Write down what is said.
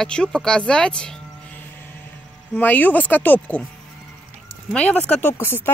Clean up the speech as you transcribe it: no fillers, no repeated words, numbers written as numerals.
Хочу показать мою воскотопку. Моя воскотопка состоит